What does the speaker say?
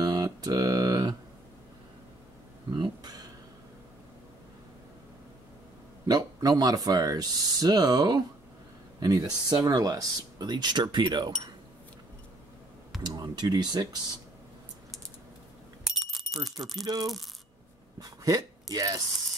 Not, nope. Nope, no modifiers. So, I need a 7 or less with each torpedo. On 2d6. First torpedo. Hit. Yes.